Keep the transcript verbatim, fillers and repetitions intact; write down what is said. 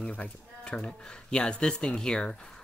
If I can turn it. Yeah, it's this thing here.